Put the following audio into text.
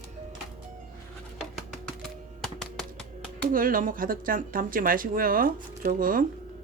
흙을 너무 가득 담지 마시고요. 조금.